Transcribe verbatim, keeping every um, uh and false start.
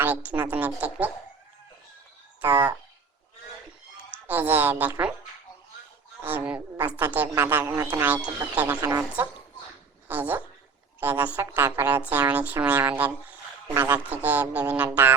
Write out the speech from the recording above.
আরেকটি নতুন এক টেকনিক। তো এই যে দেখুন, এই বস্তাটি বাঁধার নতুন আরেকটি প্রক্রিয়া দেখানো হচ্ছে। এই যে প্রিয় দর্শক, তারপরে হচ্ছে অনেক সময় আমাদের বাজার থেকে বিভিন্ন ডাল।